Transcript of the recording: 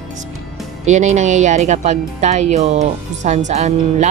Yan ay nangyayari kapag tayo kung saan saan.